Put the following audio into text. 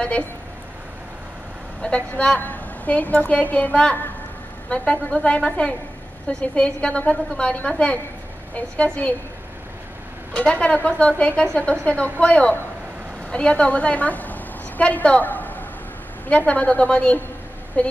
です。私は政治の経験は全くございません。そして政治家の家族もありません。しかし、だからこそ生活者としての声をありがとうございます。しっかりと皆様と共に国